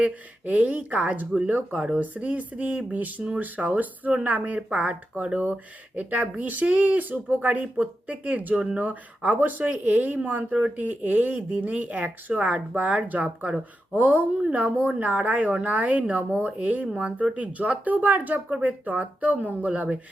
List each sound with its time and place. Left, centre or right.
0.0 s speech: right